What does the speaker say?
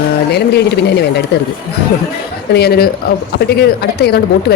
ലേലം വിളി കഴിഞ്ഞിട്ട് പിന്നെ എന്നെ വേണ്ട, എടുത്തെറിഞ്ഞു. അങ്ങനെ ഞാനൊരു അപ്പോഴത്തേക്ക് അടുത്ത ഏതാണ്ട് ബോട്ട്.